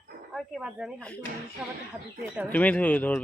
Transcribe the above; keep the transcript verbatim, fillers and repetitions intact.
আর কে বাদ, আমি হাত ধুই, সবাইকে হাত ধুতে যেতে হবে। তুমি ধরবে।